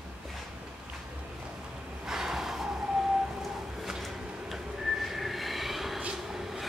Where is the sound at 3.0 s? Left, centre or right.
Centre.